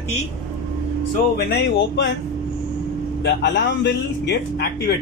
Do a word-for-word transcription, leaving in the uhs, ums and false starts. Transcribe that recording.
Key. So when I open, the alarm will get activated.